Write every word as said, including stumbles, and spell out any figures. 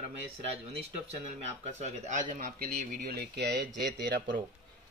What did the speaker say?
Ramesh Raj one stop channel में आपका स्वागत है। आज हम आपके लिए वीडियो लेके आए जे तेरह प्रो।